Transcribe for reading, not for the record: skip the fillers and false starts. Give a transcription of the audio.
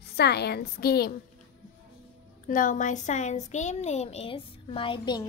Science game. Now my science game name is MyBingo.